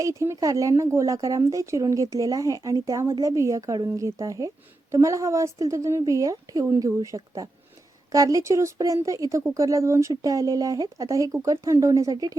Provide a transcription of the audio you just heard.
इथे मी कारल्यांना गोलाकारामध्ये चिरून घेतलेला आहे आणि त्यामधल्या बिया काढून घेत आहे. तुम्हाला हवा असतील तर तुम्ही बिया ठेवून घेऊ शकता. कारले चिरूसपर्यंत इथं कुकरला 2 शिट्ट्या आलेल्या आहेत. आता हे कुकर थंड होण्यासाठी.